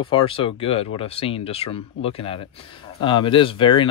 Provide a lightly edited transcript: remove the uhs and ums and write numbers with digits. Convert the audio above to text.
So far so good, what I've seen just from looking at it. It is very